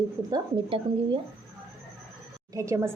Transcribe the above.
पुरतं मीठ टाकून घेऊया. मिठाच्या मस्त.